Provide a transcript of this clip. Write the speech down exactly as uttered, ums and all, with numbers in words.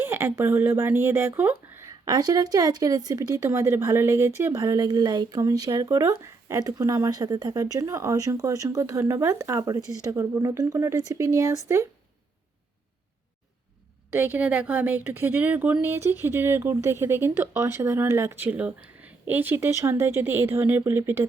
একবার হলেও বানিয়ে দেখো। আশা রাখছি আজকের রেসিপিটি তোমাদের ভালো লেগেছে। ভালো লাগলে like, comment, share করো। এতক্ষণ আমার সাথে থাকার জন্য অসংখ্য অসংখ্য ধন্যবাদ। আবারও চেষ্টা করব নতুন কোনো রেসিপি নিয়ে আসতে। তো এখানে দেখো আমি একটু খেজুরের গুড় নিয়েছি। খেজুরের গুড় দেখে কিন্তু অসাধারণ লাগছিল। এই শীতের সন্ধ্যায় যদি এই ধরনের পুলি পিঠা।